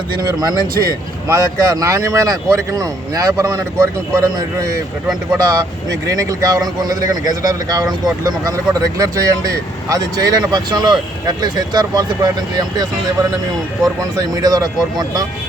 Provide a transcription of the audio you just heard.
దీన్ని మీరు మన్నించి మా యొక్క నాణ్యమైన కోరికలను, న్యాయపరమైన కోరికలను కోరే ఎటువంటి కూడా మీ గ్రీన్ ఈగిల్ కావాలనుకోలేదు, లేకుంటే గెజెట్ ఆఫీసులు కావాలనుకోవట్లేదు. మాకు అందరూ కూడా రెగ్యులర్ చేయండి. అది చేయలేని పక్షంలో at least HR policy ప్రకటించి ఎంటీఎస్ ఇవ్వాలని మేము కోరుకుంటున్నాం, ఈ మీడియా ద్వారా కోరుకుంటున్నాం.